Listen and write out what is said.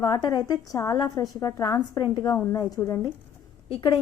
Water అయితే చాలా ఫ్రెష్గా ట్రాన్స్పరెంట్గా ఉన్నాయి చూడండి. ఇక్కడ.